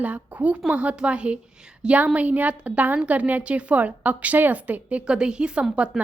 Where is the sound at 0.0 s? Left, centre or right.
Right.